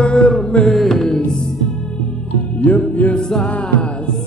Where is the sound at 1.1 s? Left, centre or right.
Left.